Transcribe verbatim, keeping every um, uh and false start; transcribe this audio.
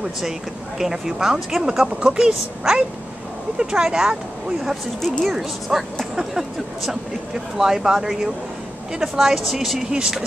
Would say you could gain a few pounds. Give him a couple cookies, right? You could try that. Oh, you have such big ears. Oh, somebody, did a fly bother you? Did the fly see, see he